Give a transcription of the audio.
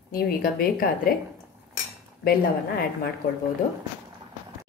ನೀವೀಗ ಬೇಕಾದರೆ ಬೆಲ್ಲವನ್ನು ಆ್ಯಡ್ ಮಾಡ್ಕೊಳ್ಬೋದು.